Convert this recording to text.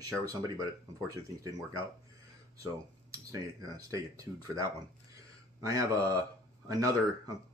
Share with somebody, but unfortunately things didn't work out. So stay tuned for that one. I have another.